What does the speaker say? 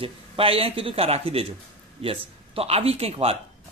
પણ અહીંયા કીધું કે આ રાખી દેજો. યસ, તો આવી કંઈક વાત.